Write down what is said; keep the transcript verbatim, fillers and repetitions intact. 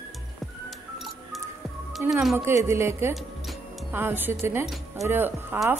ഇനി നമുക്ക് ഇതിലേക്ക് ആവശ്യത്തിന് ഒരു ഹാഫ്